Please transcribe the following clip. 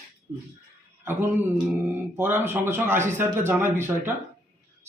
এখন পরে আমি সঙ্গে সঙ্গে আইসি সাহেবকে জানাই বিষয়টা।